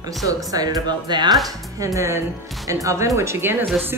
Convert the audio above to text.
I'm so excited about that. And then an oven, which again is a